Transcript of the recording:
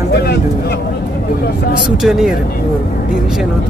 En train de soutenir pour diriger notre